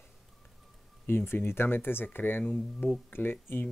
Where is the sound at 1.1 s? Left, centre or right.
Left.